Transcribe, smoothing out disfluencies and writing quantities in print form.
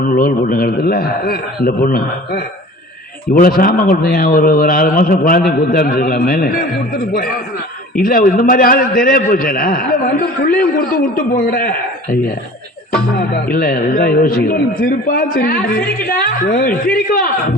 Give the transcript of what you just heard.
Loan போட்டுங்கிறதுல இந்த பொண்ணு இவ்வளோ சாமான் கொடுத்தேன், ஒரு ஒரு 6 மாதம் குழந்தைங்க கொடுத்து அனுப்பிச்சிடலாமேன்னு. கொடுத்துட்டு போய். இல்லை, இந்த மாதிரி ஆளு தெரிய போச்சேடா. இல்ல, வந்து புள்ளையும் கொடுத்து விட்டு போங்கடா. ஐயா, இல்லை, அதுதான் யோசிக்கிறேன். சிரிப்பா சிரிக்குது. சிரிக்குடா. ஏய். சிரிக்கும்.